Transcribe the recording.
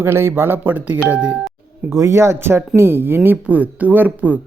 பலப்படுத்துகிறது. கொய்யா சட்னி இனிப்பு, துவர்ப்பு.